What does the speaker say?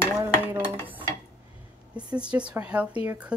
More ladles. This is just for healthier cooking.